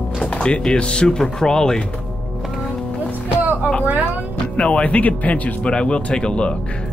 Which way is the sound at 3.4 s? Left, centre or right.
Right.